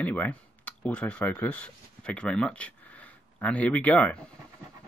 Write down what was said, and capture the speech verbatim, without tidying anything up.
Anyway, autofocus, thank you very much. And here we go.